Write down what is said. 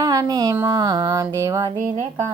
Name देव दिले.